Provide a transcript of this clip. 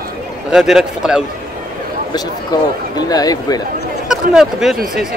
غادي راك فوق العود. باش نفكروك قلناها هي قبيلة. قلنا قبيلة ونسيتي.